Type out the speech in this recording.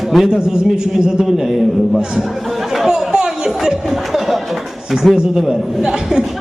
Ну, я так зрозумів, що він задовольняє вас. Повністю. Знизу до верху.